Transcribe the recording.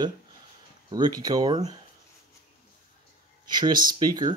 Rookie card. Tris Speaker.